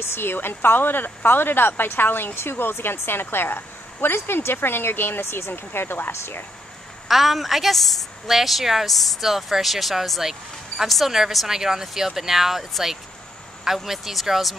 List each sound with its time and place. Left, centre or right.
0.0 s a woman's voice: left
7.1 s a woman's voice: centre